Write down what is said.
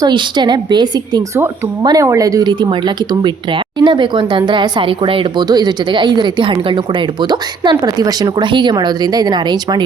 So ಇಷ್ಟೇ basic things. ತುಂಬಾನೇ ಒಳ್ಳೇದು ಈ ರೀತಿ ಮಡ್ಲಕ್ಕಿ ತುಂಬಿಟ್ರೆ. ಇನ್ನ ಬೇಕು ಅಂತಂದ್ರೆ ಸ್ಯಾರಿ ಕೂಡ ಇಡ್ಬೋದು. ಇದ್ರ ಜೊತೆಗೆ 5 ರೀತಿ ಹಣ್ಣುಗಳನ್ನು ಕೂಡ ಇಡ್ಬೋದು. ನಾನು ಪ್ರತಿ ವರ್ಷನೂ ಕೂಡ ಹೀಗೆ ಮಾಡೋದ್ರಿಂದ ಇದನ್ನ ಅರೇಂಜ್ ಮಾಡಿ.